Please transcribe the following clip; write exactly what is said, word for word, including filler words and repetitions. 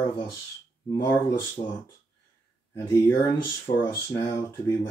Of us. Marvelous thought. And he yearns for us now to be with.